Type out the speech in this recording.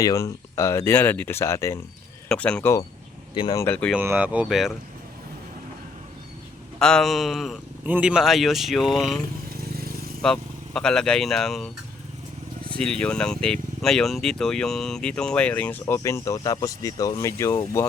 Ngayon, dinala dito sa atin. Binuksan ko, tinanggal ko yung mga cover. Ang hindi maayos yung pakalagay ng silyo ng tape. Ngayon dito, yung ditong wirings open to, tapos dito medyo buhag.